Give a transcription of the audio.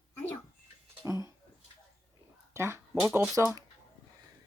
안 줘. 응. 자, 먹을 거 없어.